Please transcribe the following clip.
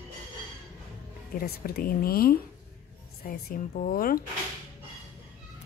Kira seperti ini. Saya simpul.